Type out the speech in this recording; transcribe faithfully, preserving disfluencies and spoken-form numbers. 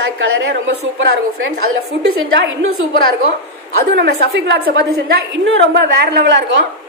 கலரே ரொம்ப சூப்பராக இருக்கும் ஃப்ரெண்ட்ஸ். அதில் ஃபுட்டு செஞ்சால் இன்னும் சூப்பராக இருக்கும். அதுவும் நம்ம சஃபிக் பிளாக்ஸை பார்த்து செஞ்சால் இன்னும் ரொம்ப வேற லெவலாக இருக்கும்.